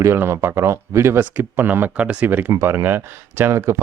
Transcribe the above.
வீடியோவில் நம்ம பார்க்குறோம். வீடியோவை ஸ்கிப் பண்ணாமல் கடைசி வரைக்கும் பாருங்கள். சேனலுக்கு.